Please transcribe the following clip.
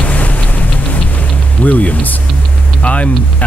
Williams. I'm